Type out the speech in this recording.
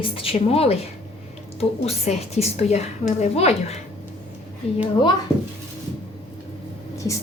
Лист чималий, то усе тісто я виливаю і його тісто.